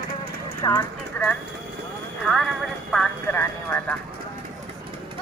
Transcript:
शांति ग्रंथ ध्यान अमृत पान कराने वाला।